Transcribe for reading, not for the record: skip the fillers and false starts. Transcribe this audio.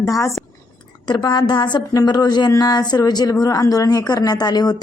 तर पहा, 10 सप्टेंबर रोजी यांना सर्व जेलभरो आंदोलन हे करण्यात आले होते.